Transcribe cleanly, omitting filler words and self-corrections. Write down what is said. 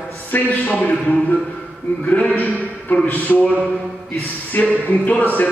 Sem sombra de dúvida, um grande, promissor e com toda certeza.